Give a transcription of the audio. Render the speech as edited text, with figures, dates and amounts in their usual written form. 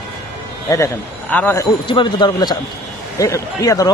এই দেখেন, আর চিপা ভিতরে ধরো, ইয়া ধরো।